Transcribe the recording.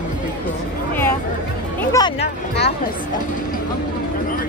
Would be cool. Yeah. You got enough Atlas stuff.